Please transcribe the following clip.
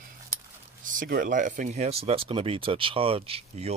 Cigarette lighter thing here, so that's going to be to charge your